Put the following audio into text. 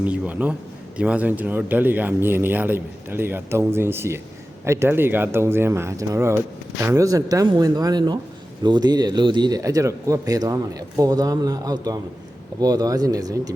နည်းပေါ့နော်ဒီမှာဆိုရင်ကျွန်တော်တို့ဓာတ်လှေကားမြင်နေရလိမ့်မယ်ဓာတ်လှေကား3စင်းရှိတယ်အဲ့ဓာတ်လှေကား3စင်းမှာကျွန်တော်တို့ကဒါမျိုးဆိုတန်းဝင်သွားတယ်နော်လိုသေးတယ်လိုသေးတယ်အဲ့ကြတော့ကိုကဘယ်သွားမလဲအပေါ်သွားမလားအောက်သွားမလားအပေါ်သွားချင်တယ်ဆိုရင်ဒီ။